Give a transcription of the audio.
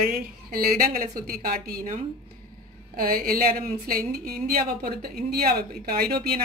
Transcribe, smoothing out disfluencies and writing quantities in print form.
நல்ல இடங்களை சுற்றி காட்டினோம். எல்லாரும் சில இந்தியாவை பொறுத்த இந்தியாவை இப்போ ஐரோப்பிய.